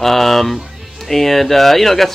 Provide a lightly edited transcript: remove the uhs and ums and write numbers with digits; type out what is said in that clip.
You know, I got